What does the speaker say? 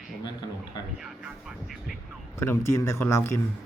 ບໍ່ແມ່ນຂະໜົມໄທ. ขนมจีนแต่คนลาวกิน.